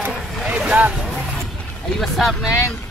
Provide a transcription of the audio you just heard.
Hey, vlog. Hey, what's up, man?